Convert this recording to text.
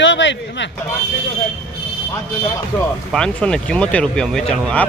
574 રૂપિયામાં વેચાણું. આ.